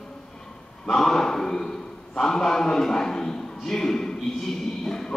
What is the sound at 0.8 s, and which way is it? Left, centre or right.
A man's voice, centre.